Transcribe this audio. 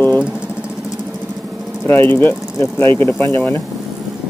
Try juga dia fly ke depan macam mana.